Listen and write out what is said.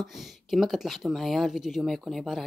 كما كتلاحظوا معايا الفيديو اليوم يكون عبارة.